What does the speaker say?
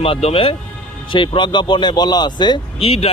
মাধ্যমে সেই প্রজ্ঞাপনে বলা আছে।